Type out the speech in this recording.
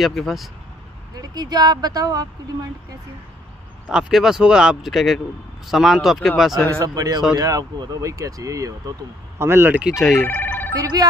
आपके पास? लड़की जो आप बताओ, आपकी डिमांड कैसी है? तो आपके पास होगा, आप क्या क्या सामान तो आपके पास है। सब बढ़िया बढ़िया। आपको बताओ भाई क्या चाहिए ये बताओ तुम। हमें लड़की चाहिए। फिर भी।